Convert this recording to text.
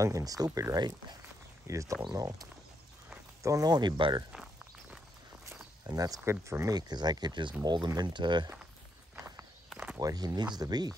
And stupid, right? You just don't know. Don't know any better. And that's good for me because I could just mold him into what he needs to be.